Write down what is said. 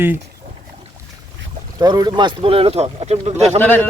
তোর ওই মাছ বলে এলো তো। আচ্ছা, সামনে।